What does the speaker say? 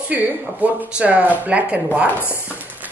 Two, I bought black and white.